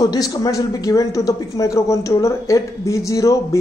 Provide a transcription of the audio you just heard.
So these commands will be given to the PIC microcontroller at B0,